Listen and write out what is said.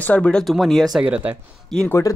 Orbital ತುಂಬ nearest ಆಗಿರುತ್ತೆ. ಇನ್ನು ಕೊಟ್ಟಿರ್ತಕ್ಕಂಥ.